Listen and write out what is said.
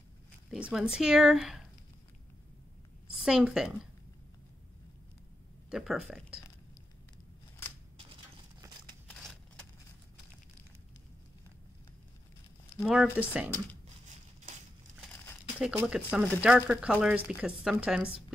These ones here, same thing. They're perfect. More of the same. We'll take a look at some of the darker colors because sometimes